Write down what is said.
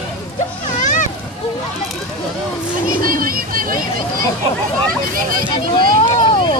Cepat. Aduh.